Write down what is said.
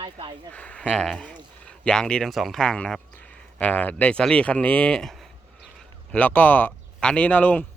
ยางดีทั้งสองข้างนะครับ ได้ซารี่คันนี้ แล้วก็อันนี้นะลุง